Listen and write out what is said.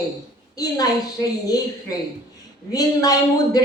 І найсильніший, він наймудріший.